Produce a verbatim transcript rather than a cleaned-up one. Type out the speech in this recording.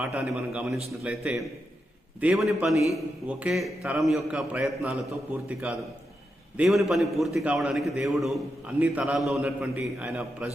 పాఠాన్ని మనం గమనించినట్లయితే, దేవుని పని ఒకే తరం యొక్క ప్రయత్నాలతో పూర్తి కాదు. దేవుని పని పూర్తి కావడానికి దేవుడు అన్ని తరాల్లో ఉన్నటువంటి ఆయన ప్రజ.